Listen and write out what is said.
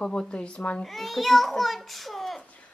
Кого-то из маленьких. Я хочу.